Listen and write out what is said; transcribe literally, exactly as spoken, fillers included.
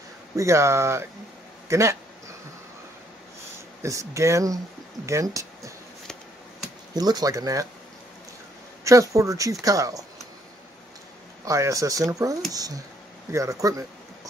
We got Gannett. It's Gan, Gent. He looks like a gnat. Transporter Chief Kyle. I S S Enterprise. We got equipment.